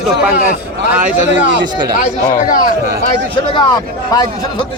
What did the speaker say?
তো পাঙ্গাস 2.5 ইলিশ করে। ও। 3500 টাকা, 3500।